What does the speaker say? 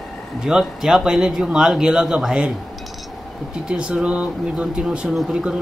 जेव्हा त्या पहिले जो माल गेला होता बाहेर, तर तिथे सर्व मी 2-3 वर्ष नोकरी करू.